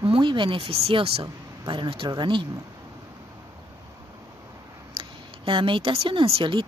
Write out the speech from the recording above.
Muy beneficioso para nuestro organismo. La meditación ansiolítica.